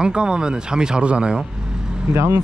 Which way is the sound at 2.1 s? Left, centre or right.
Right.